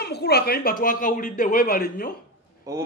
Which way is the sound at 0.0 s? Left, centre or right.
Left.